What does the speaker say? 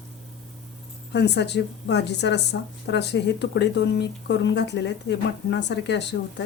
फणसाची भाजीचा रस्सा. तर असे हे तुकडे दोन मी करून घातलेले आहेत, हे मटणासारखे असे होत आहेत.